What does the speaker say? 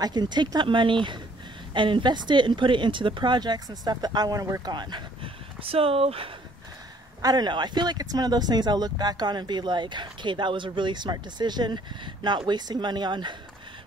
I can take that money and invest it and put it into the projects and stuff that I want to work on. So I don't know. I feel like it's one of those things I'll look back on and be like, okay, that was a really smart decision, not wasting money on